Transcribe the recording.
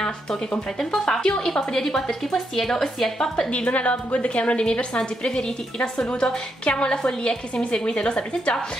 Alto che comprai tempo fa, più i pop di Harry Potter che possiedo, ossia il pop di Luna Lovegood, che è uno dei miei personaggi preferiti in assoluto, che amo la follia e che se mi seguite lo saprete già.